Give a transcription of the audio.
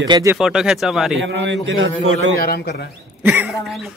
क्या जी फोटो खींचा हमारी। फोटो आराम कर रहा है।